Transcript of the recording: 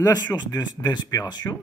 La source d'inspiration.